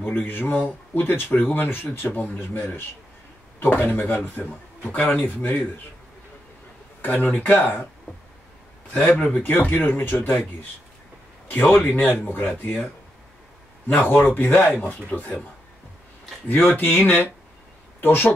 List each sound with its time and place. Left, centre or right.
0.0 s speech: left
7.0 s speech: left
9.0 s speech: left
9.4 s speech: left
13.8 s speech: left
16.4 s speech: left